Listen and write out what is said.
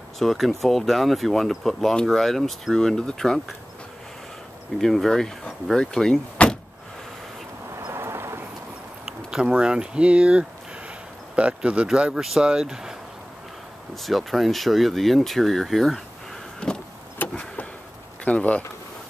So it can fold down if you wanted to put longer items through into the trunk. Again, very, very clean. Come around here, back to the driver's side. Let's see, I'll try and show you the interior here. Kind of a